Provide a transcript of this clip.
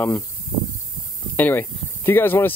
Anyway, if you guys want to